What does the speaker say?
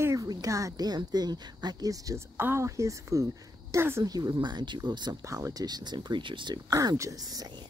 Every goddamn thing like it's just all his food. Doesn't he remind you of some politicians and preachers too? I'm just saying.